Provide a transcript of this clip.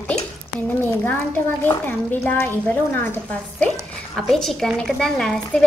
මෙන්න මේ ගානට වගේ තැම්බිලා ඉවර වුණාට පස්සේ අපේ චිකන් එක දැන් ලෑස්ති.